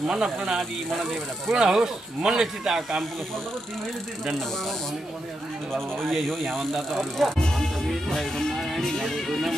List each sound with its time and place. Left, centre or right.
0.0 s speech: centre
1.5 s speech: centre
5.7 s speech: centre
7.5 s music: centre